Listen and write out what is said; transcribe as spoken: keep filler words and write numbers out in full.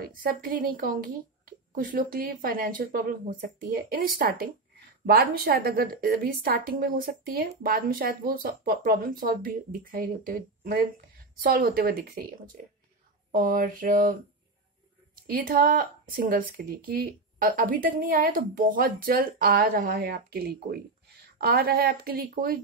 सबके लिए नहीं कहूँगी, कुछ लोग के लिए फाइनेंशियल प्रॉब्लम हो सकती है इन स्टार्टिंग, बाद में शायद अगर अभी स्टार्टिंग में हो सकती है, बाद में शायद वो प्रॉब्लम सॉल्व भी दिखाई होते हुए, मतलब सॉल्व होते हुए दिख रही है मुझे। और ये था सिंगल्स के लिए कि अभी तक नहीं आया तो बहुत जल्द आ रहा है आपके लिए कोई, आ रहा है आपके लिए कोई।